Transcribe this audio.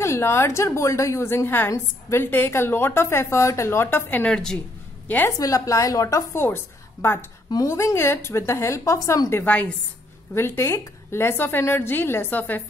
A larger boulder using hands will take a lot of effort, a lot of energy. Yes, will apply a lot of force. But moving it with the help of some device will take less of energy, less of effort.